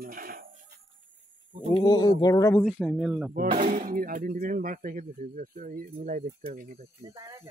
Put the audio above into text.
ও বড়টা বুঝিস না, মেল না। বড়টা আইডেন্টিফিকেশন মার্ক রেখে দিছে, মিলাই দেখতে হবে এটা কি।